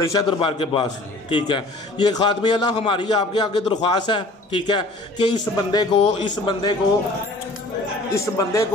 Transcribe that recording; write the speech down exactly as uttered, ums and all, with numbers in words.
शाह दरबार के पास, ठीक है। ये खादमे अला हमारी आपके आगे दरख्वास्त है, ठीक है, कि इस बंदे को इस बंदे को इस बंदे को।